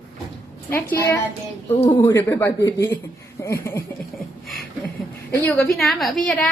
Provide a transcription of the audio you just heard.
Next year. Bye baby. อู้เดี๋ยวไป bye baby อยู่กับพี่น้ำเหรอพี่ยาดา.